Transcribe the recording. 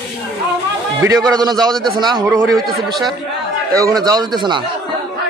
Video করার জন্য যাওয়া যেতেছে না, হড়হড়ি হইতেছে বিষয়, তাই ওখানে যাওয়া যেতেছে না।